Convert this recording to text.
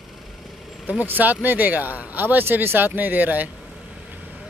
तुम लोग साथ नहीं देगा, आवाज से भी साथ नहीं दे रहा है।